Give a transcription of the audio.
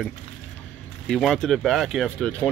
He wanted it back after 20.